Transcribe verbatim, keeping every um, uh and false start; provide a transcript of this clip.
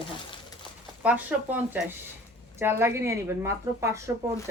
পাঁচশো পঞ্চাশ, চার লাগে নিয়ে নেবেন, মাত্র পাঁচশো পঞ্চাশ।